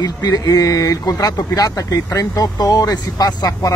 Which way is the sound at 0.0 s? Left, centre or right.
Left.